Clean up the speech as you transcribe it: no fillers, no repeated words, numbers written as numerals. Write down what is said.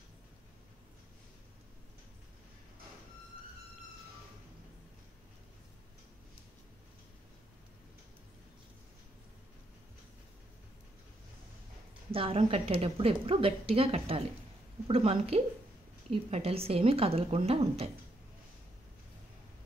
దారం కట్టేటప్పుడు ఎప్పుడు గట్టిగా కట్టాలి. ఇప్పుడు మనకి ఈ పెటల్స్ ఏమీ కదలకుండా ఉంటాయి.